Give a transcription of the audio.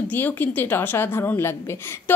দিয়েও কিন্তু এটা অসাধারণ লাগবে। তো।